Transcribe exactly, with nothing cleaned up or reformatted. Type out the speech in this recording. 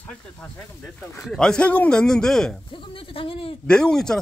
살 때 다 세금 냈다고 그래. 아니, 세금은 냈는데 세금 내지 당연히. 내용 있잖아.